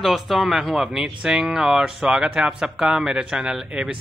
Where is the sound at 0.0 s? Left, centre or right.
Centre.